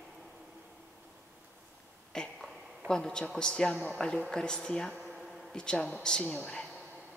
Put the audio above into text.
Ecco, quando ci accostiamo all'Eucarestia, diciamo: Signore,